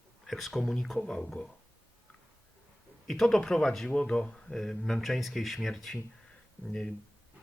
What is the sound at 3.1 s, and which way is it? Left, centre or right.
Speech, centre.